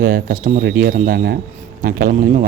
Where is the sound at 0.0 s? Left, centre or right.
Right.